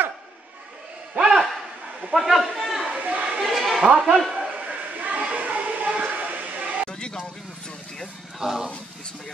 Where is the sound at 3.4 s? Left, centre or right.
Centre.